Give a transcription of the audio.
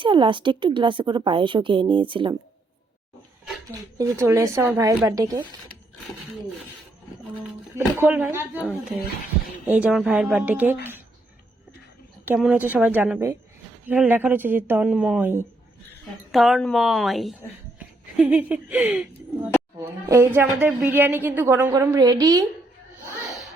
আর লাস্টে একটু গ্লাসে করে পায়েসও খেয়ে নিয়েছিলাম। এই যে চলে এসেছে আমার ভাইয়ের বার্থডে কেক। একটু খোল ভাই। এই যে আমার ভাইয়ের বার্থডে কেক, কেমন হয়েছে সবাই জানাবে। এখানে লেখা রয়েছে যে তন্ময়, তন্ময়। এই যে আমাদের বিরিয়ানি কিন্তু গরম গরম রেডি।